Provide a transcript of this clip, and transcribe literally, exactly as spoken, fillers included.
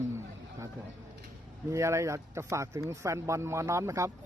ครับผม มีอะไรอยากจะฝากถึงแฟนบอลมอนอสไหมครับ